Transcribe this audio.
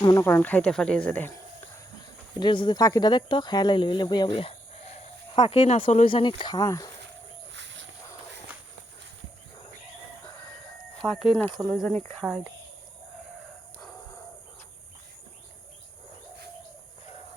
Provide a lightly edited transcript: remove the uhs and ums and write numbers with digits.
মনে করেন খাইতে পারি। যে দেখেন, এটা যদি ফাঁকিটা দেখতো খাইলাই লইলে বইয়া বইয়া। ফাঁকি না চলই জানি খা, ফাঁকি না চলই জানি খাই।